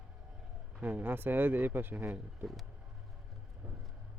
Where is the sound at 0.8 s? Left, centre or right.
Right.